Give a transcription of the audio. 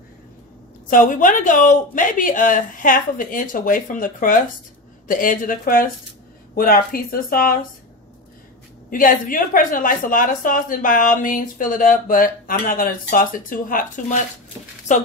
So we want to go maybe a half of an inch away from the crust, the edge of the crust, with our pizza sauce. You guys, if you're a person that likes a lot of sauce, then by all means fill it up, but I'm not going to sauce it too hot too much. So